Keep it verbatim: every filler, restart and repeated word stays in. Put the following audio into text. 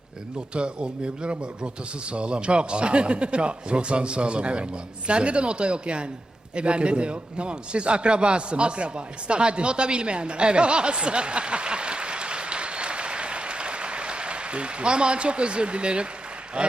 E, nota olmayabilir ama rotası sağlam. Çok sağlam. Çok. Rotan sağlam Evet. Armağan. Güzel. Sende de nota yok yani. E bende de yok. Tamam. Siz akrabasınız. Akrabayız. Tamam. Hadi. Nota bilmeyenler. Evet. Akrabası. Armağan, çok özür dilerim.